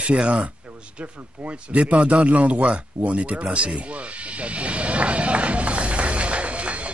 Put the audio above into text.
Différents, dépendant de l'endroit où on était placé.